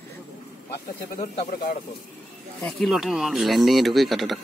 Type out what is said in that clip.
মাছটা চেপে ধর, তারপরে কাটাটা খোল। একই লটের মাল। ল্যান্ডিং এ ঢুকেই কাটাটা।